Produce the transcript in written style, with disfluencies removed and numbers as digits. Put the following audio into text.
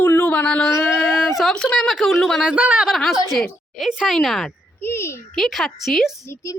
উল্লু বানালো, সব সময় আমাকে উল্লু বানাস। দাঁড়া, আবার হাসছে। এই সাইনাজ, কি খাচ্ছিস? লিটিল।